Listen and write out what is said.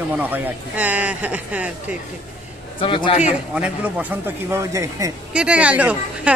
মনে হয় আর কি। হ্যাঁ হ্যাঁ, ঠিক ঠিক। অনেকগুলো বসন্ত কিভাবে যে কেটে গেল।